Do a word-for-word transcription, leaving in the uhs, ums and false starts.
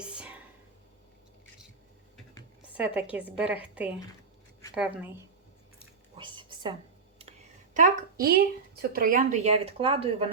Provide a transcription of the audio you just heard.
Все-таки зберегти певний, ось, все. Так, і цю троянду я відкладую, вона.